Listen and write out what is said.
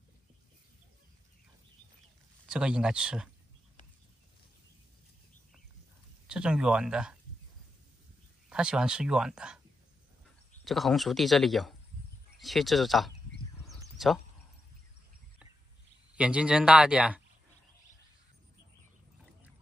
这个应该吃，这种软的，他喜欢吃软的。这个红薯地这里有，去这里找，走。眼睛睁大一点。